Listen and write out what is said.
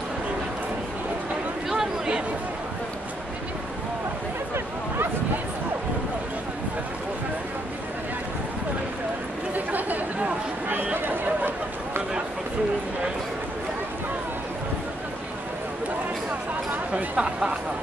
Völlig verzogen, ey.